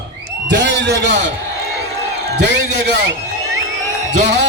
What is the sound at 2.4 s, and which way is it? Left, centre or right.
Speech, right.